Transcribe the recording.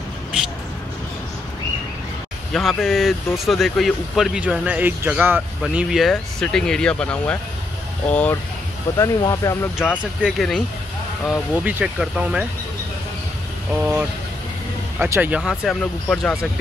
यहाँ पे दोस्तों देखो, ये ऊपर भी जो है ना एक जगह बनी हुई है, सिटिंग एरिया बना हुआ है, और पता नहीं वहाँ पे हम लोग जा सकते हैं कि नहीं, वो भी चेक करता हूँ मैं। और अच्छा, यहाँ से हम लोग ऊपर जा सकते।